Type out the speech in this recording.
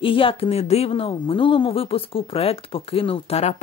І як не дивно, в минулому випуску проект покинув.